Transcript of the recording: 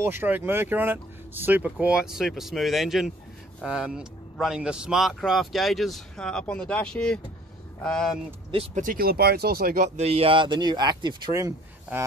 Four-stroke Mercury on it. Super quiet, super smooth engine. Running the SmartCraft gauges up on the dash here. This particular boat's also got the new active trim.